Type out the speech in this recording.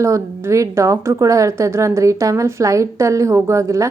ಹೋದ್ವಿ. ಡಾಕ್ಟ್ರು ಕೂಡ ಹೇಳ್ತಾ ಇದ್ರು, ಅಂದರೆ ಈ ಟೈಮಲ್ಲಿ ಫ್ಲೈಟಲ್ಲಿ ಹೋಗುವಾಗಿಲ್ಲ.